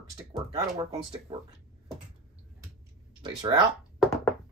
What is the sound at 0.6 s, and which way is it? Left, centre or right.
Speech, right.